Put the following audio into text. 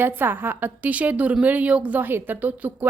त्याचा हा अतिशय दुर्मिळ योग जो आहे तर तो चुकवा.